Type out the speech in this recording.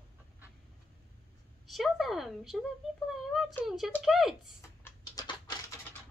Show them! Show the people that are watching! Show the kids!